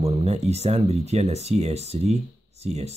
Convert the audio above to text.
بۆ نمونە ئیسان بریتییە لە CH3 CH.